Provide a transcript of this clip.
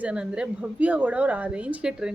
ಅಂದರೆ ಭವ್ಯ ಗೌಡ ಅವ್ರು ಆ ರೇಂಜ್ಗೆ ಟ್ರೆಂಡ್.